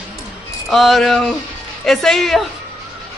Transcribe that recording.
और ऐसे ही।